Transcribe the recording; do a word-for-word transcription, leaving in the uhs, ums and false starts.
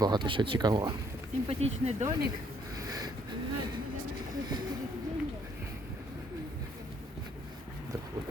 Багато що цікавого. Симпатичный домик. Так.